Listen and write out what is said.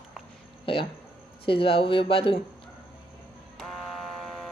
Aí, ó. Vocês vão ouvir o barulho.